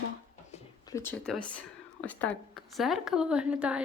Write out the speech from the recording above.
Включити ось так зеркало виглядає.